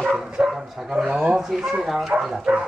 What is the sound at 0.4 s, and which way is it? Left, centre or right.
Speech, centre.